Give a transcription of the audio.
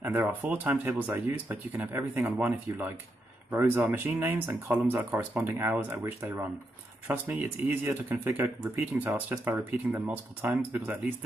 And there are 4 timetables I use, but you can have everything on one if you like. Rows are machine names and columns are corresponding hours at which they run. Trust me, it's easier to configure repeating tasks just by repeating them multiple times, because at least